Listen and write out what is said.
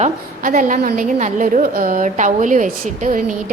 അതല്ലാന്നുണ്ടെങ്കിൽ നല്ലൊരു ടവല് വെച്ചിട്ട് ഒരു നീറ്റ്.